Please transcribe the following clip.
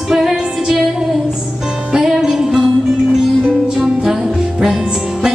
Where's the jazz? Wearing orange on thy breast.